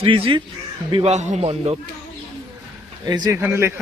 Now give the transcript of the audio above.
ত্রিজীব বিবাহ মণ্ডপ, এই যে এখানে লেখা।